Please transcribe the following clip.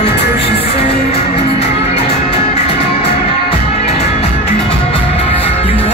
Till she sings.